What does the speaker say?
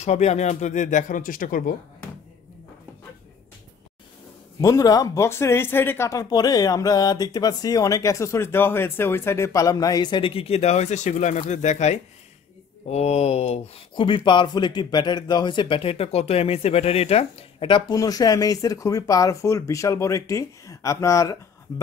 সবই আমি আপনাদের দেখানোর চেষ্টা করব। বন্ধুরা, বক্সের এই সাইডে কাটার পরে আমরা দেখতে পাচ্ছি অনেক অ্যাক্সেসরিজ দেওয়া হয়েছে। ওই সাইডে পালাম না, এই সাইডে কি কি দেওয়া হয়েছে সেগুলো আমি আপনাদের দেখাই। ও, খুবই পাওয়ারফুল একটি ব্যাটারি দেওয়া হয়েছে। ব্যাটারিটা কত এমএইচ এর ব্যাটারি? এটা 1500 এমএইচ এর খুবই পাওয়ারফুল বিশাল বড় একটি আপনার।